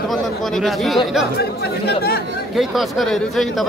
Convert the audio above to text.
गठबन्धन बनेपछि होइन केही तस्करहरू चाहिँ।